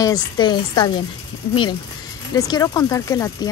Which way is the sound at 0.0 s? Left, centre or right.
Centre.